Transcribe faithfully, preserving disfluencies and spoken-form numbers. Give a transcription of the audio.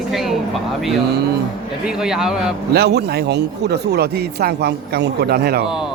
แข้งขวาพี่ครับ อืม แต่พี่ก็ยาวนะครับ แล้วอาวุธไหนของคู่ต่อสู้เราที่สร้างความกังวลกดดันให้เรา ก็